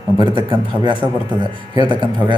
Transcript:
ಬರೀತಕ್ಕಂಥ ಹವ್ಯಾಸ ಬರ್ತದೆ, ಹೇಳ್ತಕ್ಕಂಥ ಹವ್ಯಾಸ.